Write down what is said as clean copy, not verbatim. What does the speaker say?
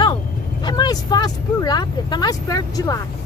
É mais fácil por lá, porque tá mais perto de lá.